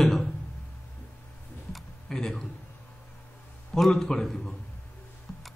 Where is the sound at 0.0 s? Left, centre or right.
Centre.